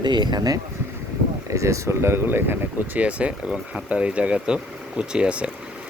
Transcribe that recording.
এখানে এই যে শোল্ডারগুলো এখানে কুচি আছে এবং হাতার এই জায়গাতেও কুচি আছে।